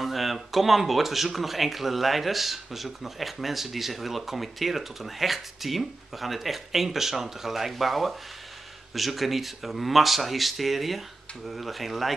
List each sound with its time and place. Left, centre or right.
0.0 s speech: centre